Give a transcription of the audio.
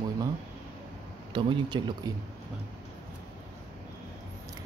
មួយមកបន្ទាប់មកយើងចុច login បាទ។